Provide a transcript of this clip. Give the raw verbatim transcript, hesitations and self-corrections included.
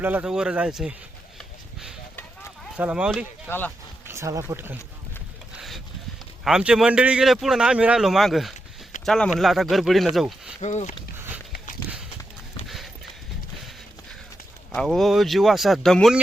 आपल्याला तर वर जायचंय. चला माऊली. चला. चला पटकन. आमचे मंडळी गेले पुढं ना, आम्ही राहिलो माग. चला म्हणलं आता गडबडीनं जाऊ. अहो, जीव असा दमून.